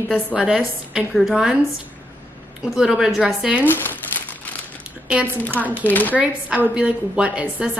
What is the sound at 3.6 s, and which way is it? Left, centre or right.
Speech, left.